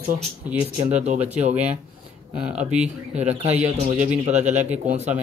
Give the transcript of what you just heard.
तो ये इसके अंदर दो बच्चे हो गए हैं। अभी रखा ही है तो मुझे भी नहीं पता चला कि कौन सा।